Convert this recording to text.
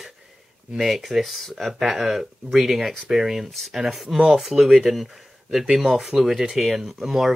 make this a better reading experience and a more fluid, and there'd be more fluidity and more